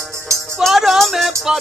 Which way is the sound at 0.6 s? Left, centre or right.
Centre.